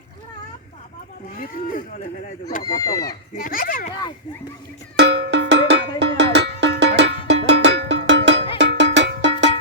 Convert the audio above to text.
তুলে তুলে জলে ফেলাই দেবো।